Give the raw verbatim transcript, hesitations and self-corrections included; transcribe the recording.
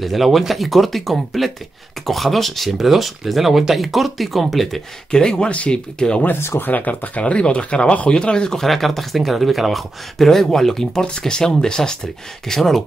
Les dé la vuelta y corte y complete. Que coja dos, siempre dos, les dé la vuelta y corte y complete. Que da igual si que algunas veces cogerá cartas cara arriba, otras cara abajo, y otras veces cogerá cartas que estén cara arriba y cara abajo. Pero da igual, lo que importa es que sea un desastre, que sea una locura.